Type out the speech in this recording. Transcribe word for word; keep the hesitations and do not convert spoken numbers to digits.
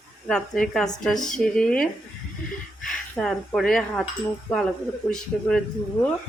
রাত্রের কাজটা সেরে তারপরে হাত মুখ ভালো করে পরিষ্কার করে ধুবো।